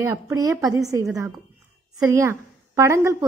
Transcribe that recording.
அப்படியே பதிவு செய்வதாகும். சரியா? படங்கள்.